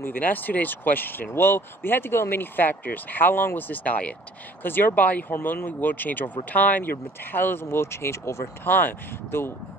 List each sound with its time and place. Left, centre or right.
0.0 s speech: left
8.6 s speech: left